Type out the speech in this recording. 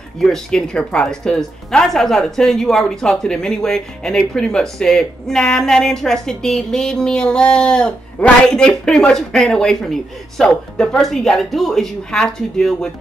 your skincare products, because 9 times out of 10, you already talked to them anyway, and they pretty much said, nah, I'm not interested, D, leave me alone, right? They pretty much ran away from you. So the first thing you got to do is you have to deal with